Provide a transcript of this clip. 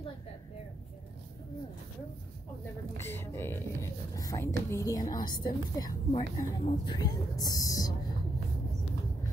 Okay, find the Vidi and ask them if they have more animal prints.